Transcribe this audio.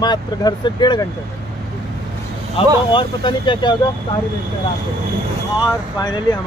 मात्र घर से 1.5 घंटे में। अब और पता नहीं क्या क्या होगा, सारी देखते हैं रास्ते में। और फाइनली।